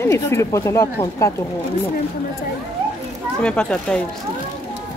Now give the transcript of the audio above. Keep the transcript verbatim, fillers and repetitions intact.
Les filles, le pantalon à trente-quatre euros. Non. C'est même pas ta taille aussi.